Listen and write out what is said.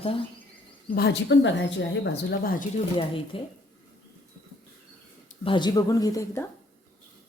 आता भाजी पण बघायची आहे. बाजूला भाजी ठेवली आहे इथे. भाजी बघून घेते एकदा.